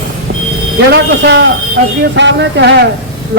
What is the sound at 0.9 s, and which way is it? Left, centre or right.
A man's voice, right.